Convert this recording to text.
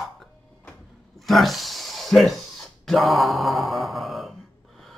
The system.